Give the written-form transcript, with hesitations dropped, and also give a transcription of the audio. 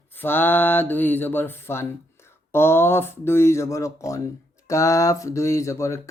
ফা দুই জবর ফান, কফ দুই জবর কন, কাফ দুই জবর।